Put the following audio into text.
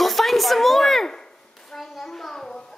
Go find some more. Find them more.